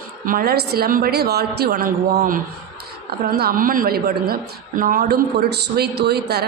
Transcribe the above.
மலர் சிலம்படி வாழ்த்தி வணங்குவாம். அப்புறம் வந்து அம்மன் வழிபாடுங்க. நாடும் பொருட்சுவை தோய் தர.